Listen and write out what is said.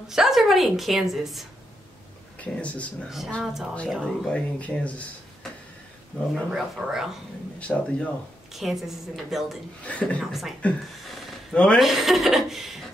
Shout out to everybody in Kansas. Kansas in the house. Shout out to all y'all. Shout out to everybody in Kansas. You know what I mean? For real, for real. Shout out to y'all. Kansas is in the building. You know what I'm saying? You know what I mean?